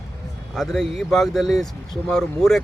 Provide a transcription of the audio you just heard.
ಆದರೆ ಈ ಭಾಗದಲ್ಲಿ ಸುಮಾರು 3.